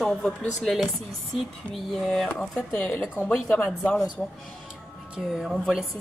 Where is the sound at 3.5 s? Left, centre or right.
Left.